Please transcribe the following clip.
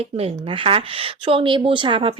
ข1นะคะ ช่วงนี้บูชาพระ